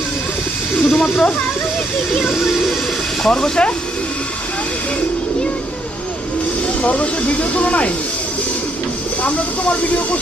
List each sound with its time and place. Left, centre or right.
0.8 s snake: centre
3.3 s speech: centre
6.8 s speech: left
9.2 s speech: left